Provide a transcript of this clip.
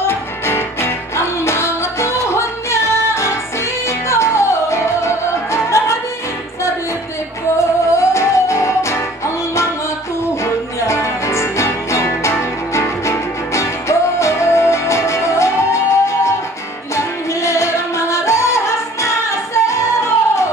Ang mga tuhod niya at siko, nakadiin sa dibdib ko. Ang mga tuhod niya at siko. Oh, ilang hilerang mga rehas na asero.